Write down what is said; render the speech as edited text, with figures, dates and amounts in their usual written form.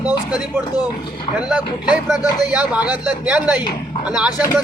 पाऊस कधी पडतो, यांना कुठल्याही प्रकारचं या भागातलं ज्ञान नाही आणि अशा प्रकारचे.